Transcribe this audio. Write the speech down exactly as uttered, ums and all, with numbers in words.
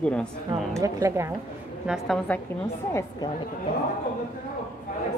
Segurança. Olha que legal. Nós estamos aqui no Sesc, olha que tem.